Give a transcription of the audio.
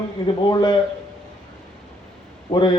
இது போல ஒரு